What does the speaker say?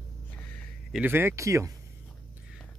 Ele vem aqui, ó.